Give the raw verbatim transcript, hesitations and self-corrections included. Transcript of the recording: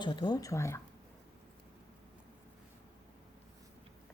줘도 좋아요.